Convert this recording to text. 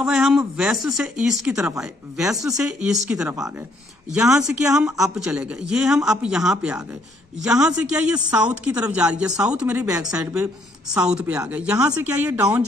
हम वेस्ट से ईस्ट की तरफ आए, वेस्ट से ईस्ट की तरफ आ गए। यहां से क्या हम अप चले गए, ये हम अप यहां पे आ गए। यहां से क्या ये साउथ की तरफ जा रही है, साउथ मेरी बैक साइड पे साउथ पे आ गए। यहां से क्या ये डाउन।